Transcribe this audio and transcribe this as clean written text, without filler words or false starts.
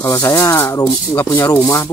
Kalau saya nggak punya rumah, Bu.